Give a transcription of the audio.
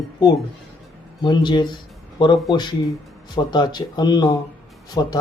Food म्हणजेच परपोषी, स्वतःचे अन्न स्वतः.